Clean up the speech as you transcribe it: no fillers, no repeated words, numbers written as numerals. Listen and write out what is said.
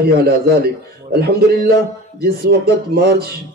अला ज़ालिक। अल्हम्दुलिल्लाह, जिस वक्त मार्च।